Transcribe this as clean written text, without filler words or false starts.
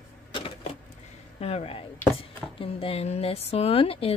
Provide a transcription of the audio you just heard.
All right, and then this one is